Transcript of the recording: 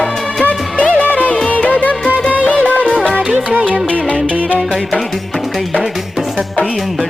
கட்டிலறை எழுதும் கதையில் ஒரு அதிசயம் விளைந்திட. கைபிடித்து கையடித்து சத்தியங்கள்.